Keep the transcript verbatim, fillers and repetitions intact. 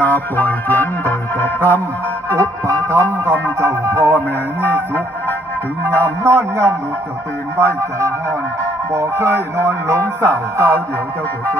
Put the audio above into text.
ปล่อยเสียงต่อยตอบคำอุปธรรมคำเจ้าพ่อแม่มีสุขถึงยามนอนยามลุกเจ้าตื่นไว้ใจห้อนบ่เคยนอนหลงเศร้าเศร้าเดี๋ยวเจ้าก็